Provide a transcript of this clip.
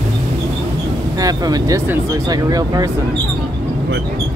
From a distance, looks like a real person. But